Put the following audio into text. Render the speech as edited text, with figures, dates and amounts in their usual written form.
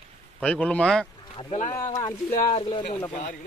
By கொள்ளுமா? அதெல்லாம் 5 kilo 6 kilo வரைக்கும்.